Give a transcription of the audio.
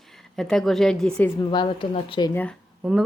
А також я дісі змивала то начиння.